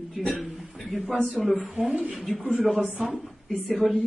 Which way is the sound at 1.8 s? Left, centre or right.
Right.